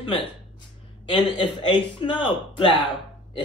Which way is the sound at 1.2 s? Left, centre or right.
Centre.